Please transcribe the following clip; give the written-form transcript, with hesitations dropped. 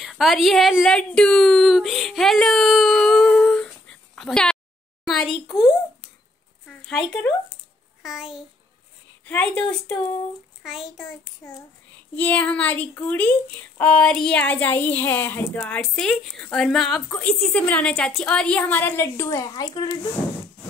और ये है लड्डू। हेलो हमारी कू, हाय करो। हाय हाय दोस्तों। हाय दोस्तों। ये है हमारी कुड़ी और ये आज आई है हरिद्वार से और मैं आपको इसी से मिलाना चाहती हूँ। और ये हमारा लड्डू है। हाय करो लड्डू।